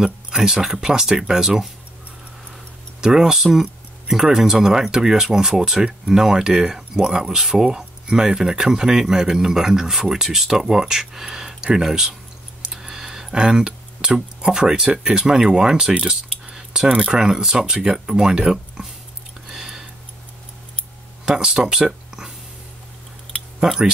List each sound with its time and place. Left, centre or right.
0.0 s speech: centre
3.0 s speech: centre
12.6 s tick: centre
14.4 s speech: centre
16.1 s a sound: centre
17.1 s speech: centre
19.4 s a sound: centre
21.3 s speech: centre
23.6 s speech: centre